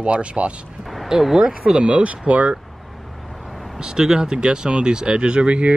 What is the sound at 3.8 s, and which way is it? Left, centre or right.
Speech, centre.